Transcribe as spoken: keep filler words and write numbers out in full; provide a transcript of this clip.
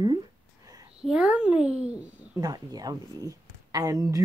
Yummy. Not yummy. And